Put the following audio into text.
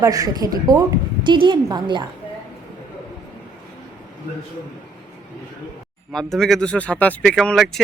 শেখের report, TDN Bangla. মাধ্যমিকে 227 পেয়ে কেমন লাগছে?